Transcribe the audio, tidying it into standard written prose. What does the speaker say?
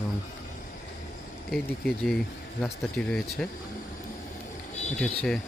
এবং এইদিকে যে রাস্তাটি রয়েছে এটি হচ্ছে।